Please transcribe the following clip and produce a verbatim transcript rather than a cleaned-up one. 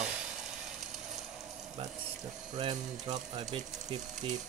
But the frame drop a bit, fifty.